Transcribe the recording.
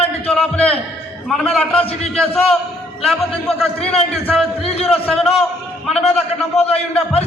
ఇచ్చే లోపలే మన మీద అట్రాసిటీ కేసు లేకపోతే ఇంకొక 397 307 మన మీద అక్కడ నమోదు అయి ఉండే పరిస్థితి.